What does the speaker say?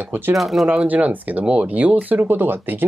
こちらのラウンジなんですけども、利用することができ